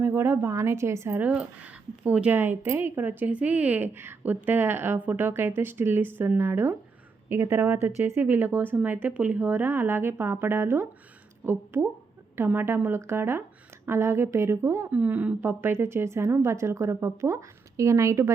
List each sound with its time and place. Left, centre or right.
0.0 s a woman's voice: right
1.2 s a woman's voice: centre; by 14.8 s right
14.8 s a woman's voice: right